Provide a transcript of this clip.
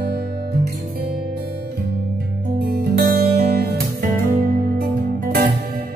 (no speech)